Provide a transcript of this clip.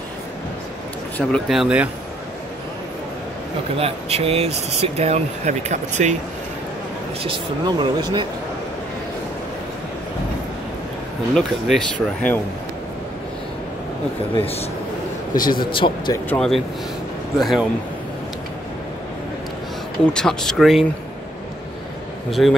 Let's have a look down there. Look at that, chairs to sit down, have your cup of tea. It's just phenomenal, isn't it? And look at this for a helm. Look at this. This is the top deck driving the helm. All touch screen. Zoom.